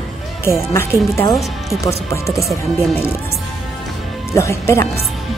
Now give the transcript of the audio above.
Quedan más que invitados y por supuesto que serán bienvenidos. Los esperamos.